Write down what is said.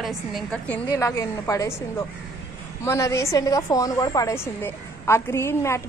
పడేసింది. ఇంకా కింద ఇలాగ ఎన్ని పడేసిందో. మొన్న రీసెంట్గా ఫోన్ కూడా పడేసింది. ఆ గ్రీన్ మ్యాట్.